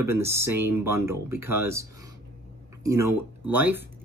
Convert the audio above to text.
Have been the same bundle because, you know, life.